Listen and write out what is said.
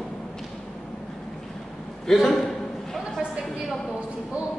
Isn't? From the perspective of those people,